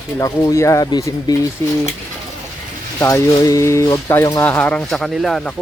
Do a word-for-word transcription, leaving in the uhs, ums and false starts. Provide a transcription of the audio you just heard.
Sila kuya, busy busy. Tayo'y wag tayong haharang sa kanila. Naku.